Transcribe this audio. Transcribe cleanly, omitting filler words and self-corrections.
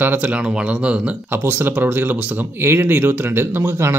കൊട്ടാരത്തിലാണ് വളർന്നതെന്ന് അപ്പോസ്തല പ്രവൃത്തികളുടെ പുസ്തകം 7:22 നമുക്ക് കാണാൻ.